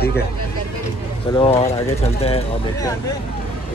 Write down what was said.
ठीक है, चलो और आगे चलते हैं और देखते हैं।